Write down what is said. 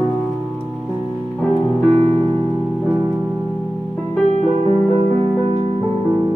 (no speech)